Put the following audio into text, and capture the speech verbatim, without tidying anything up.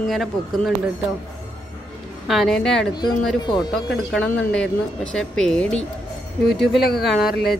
ഇങ്ങനെ പൊക്കുന്നുണ്ട് കേട്ടോ. ആനേന്റെ അടുത്ത് നിന്നൊരു ഫോട്ടോ ഒക്കെ എടുക്കണം എന്നുണ്ടായിരുന്നു, പക്ഷെ പേടി. യൂട്യൂബിലൊക്കെ കാണാറില്ലേ.